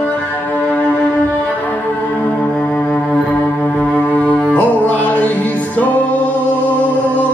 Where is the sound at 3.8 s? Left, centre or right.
Centre.